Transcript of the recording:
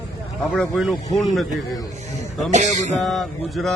આપણે કોઈનું ખૂન નથી કર્યું. તમે બધા ગુજરાત.